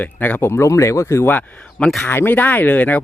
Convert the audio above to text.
นะครับผมล้มเหลวก็คือว่ามันขายไม่ได้เลยนะครับ